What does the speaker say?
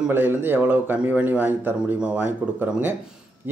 விலையிலேருந்து எவ்வளோ கம்மி பண்ணி வாங்கி தர முடியுமோ வாங்கி கொடுக்குறோமுங்க.